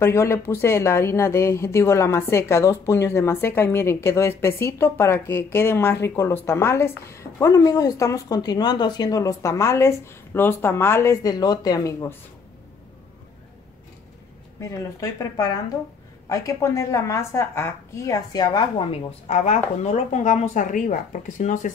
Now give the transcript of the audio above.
Pero yo le puse la harina de, digo, la maseca, 2 puños de maseca, y miren, quedó espesito para que queden más ricos los tamales. Bueno, amigos, estamos continuando haciendo los tamales de elote, amigos. Miren, lo estoy preparando. Hay que poner la masa aquí hacia abajo, amigos. Abajo, no lo pongamos arriba, porque si no se